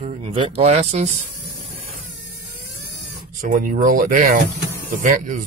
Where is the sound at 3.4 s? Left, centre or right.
Right.